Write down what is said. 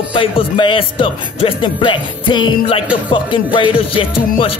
Favors masked up, dressed in black, team like the fucking Raiders, yeah, too much.